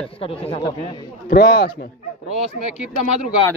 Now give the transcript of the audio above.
Próxima. Próxima equipe da madrugada.